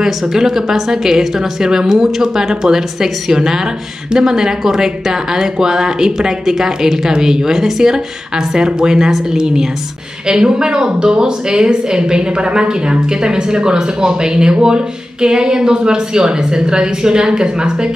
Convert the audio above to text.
Eso, ¿qué es lo que pasa? Que esto nos sirve mucho para poder seccionar de manera correcta, adecuada y práctica el cabello, es decir, hacer buenas líneas. El número 2 es el peine para máquina, que también se le conoce como peine Wahl, que hay en dos versiones, el tradicional, que es más pequeño.